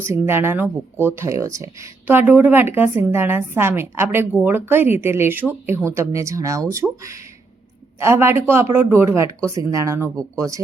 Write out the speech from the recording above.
સિંગદાણાનો ભૂક્કો થયો છે. તો આ 1.5 વાટકા સિંગદાણા સામે આપણે ગોળ કઈ રીતે લેશું એ હું તમને જણાવું છું. આ વાટકો આપણો 1.5 વાટકો સિંગદાણાનો ભૂક્કો છે.